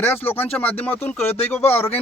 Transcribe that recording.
बऱ्याच लोकांच्या माध्यमातून कळतंय की बाबा ऑर्गॅनिक.